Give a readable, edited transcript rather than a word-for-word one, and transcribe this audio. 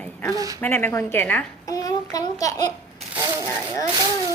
อ่ะแม่แนนเป็นคนแกะนะ อันนั้นกันแกะ หนูต้อง